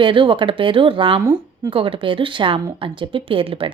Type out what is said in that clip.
ఒకటి పేరు రాము, ఇంకొకటి పేరు శ్యాము అని చెప్పి పేర్లు పెడతారు.